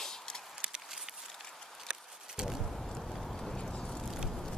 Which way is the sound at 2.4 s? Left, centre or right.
Right.